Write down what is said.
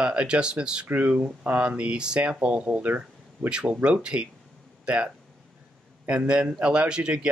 Adjustment screw on the sample holder, which will rotate that and then allows you to